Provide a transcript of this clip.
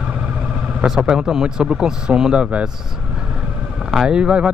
O pessoal pergunta muito sobre o consumo da Versys. Aí vai variar.